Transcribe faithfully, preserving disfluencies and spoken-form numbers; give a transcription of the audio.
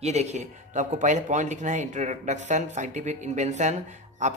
ये देखिए, तो आपको पहले पॉइंट लिखना है introduction, scientific invention. आप।